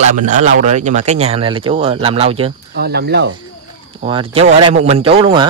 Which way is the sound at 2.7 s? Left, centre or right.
Right.